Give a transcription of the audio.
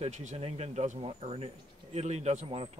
Said she's in England, doesn't want, or in Italy, doesn't want to talk.